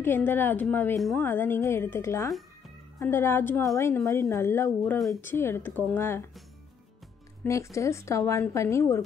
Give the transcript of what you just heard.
எந்த ராஜ்மா வேணுமோ அதை நீங்கள் எடுத்துக்கலாம். அந்த ராஜ்மாவை இந்த மாதிரி நல்லா ஊற வச்சு எடுத்துக்கோங்க. Next stove on பண்ணி ஒரு